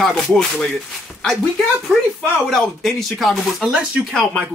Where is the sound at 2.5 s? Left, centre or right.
Centre.